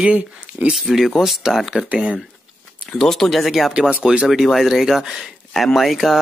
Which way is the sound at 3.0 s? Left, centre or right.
Centre.